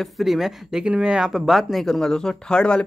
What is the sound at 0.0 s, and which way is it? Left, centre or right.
Speech, centre.